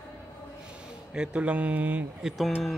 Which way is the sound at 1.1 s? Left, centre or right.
Centre.